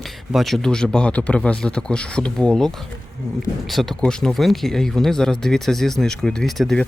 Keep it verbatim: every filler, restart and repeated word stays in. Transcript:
Бачу, дуже багато привезли також футболок. Це також новинки, і вони зараз, дивіться, зі знижкою двісті дев'ятнадцять.